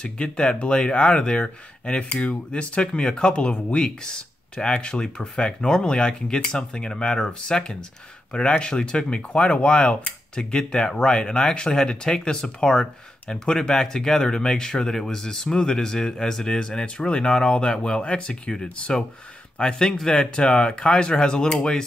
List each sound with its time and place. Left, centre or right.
0.0 s speech: left